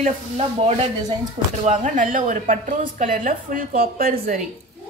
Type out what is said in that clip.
இதில் ஃபுல்லாக border designs கொடுத்துருவாங்க. நல்ல ஒரு பட்ரோஸ் கலரில் ஃபுல் காப்பர் ஜரி.